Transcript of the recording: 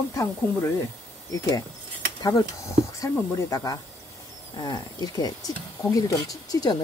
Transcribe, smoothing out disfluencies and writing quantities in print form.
매운탕 국물을 이렇게 닭을 푹 삶은 물에다가 이렇게 고기를 좀 찢어.